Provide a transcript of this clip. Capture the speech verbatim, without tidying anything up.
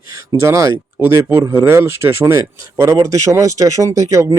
জানায় উদয়পুর রেল স্টেশনে। পরবর্তী সময় স্টেশন থেকে অগ্নি।